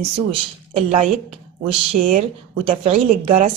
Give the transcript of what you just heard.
تنسوش ال like وال share وتفعيل الجرس.